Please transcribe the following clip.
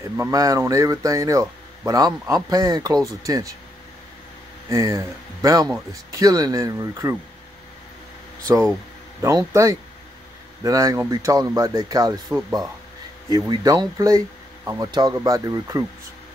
And my mind on everything else. But I'm paying close attention. And Bama is killing in recruiting. So don't think that I ain't going to be talking about that college football. If we don't play, I'm going to talk about the recruits.